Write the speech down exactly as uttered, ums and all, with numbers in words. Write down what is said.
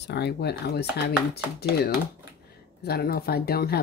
Sorry, what I was having to do, 'cause I don't know if I don't have